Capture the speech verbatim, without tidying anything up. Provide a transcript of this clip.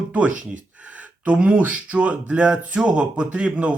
Точність, тому що для цього потрібно.